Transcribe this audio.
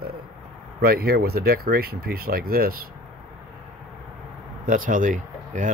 Right here with a decoration piece like this. That's how they had.